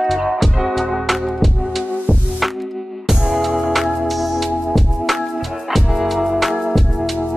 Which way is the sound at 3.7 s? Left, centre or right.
Centre.